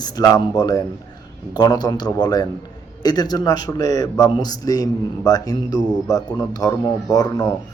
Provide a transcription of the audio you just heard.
ইসলাম বলেন, গণতন্ত্র বলেন, এদের জন্য আসলে বা মুসলিম বা হিন্দু বা কোনো ধর্ম বর্ণ।